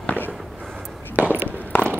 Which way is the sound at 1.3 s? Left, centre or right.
Right.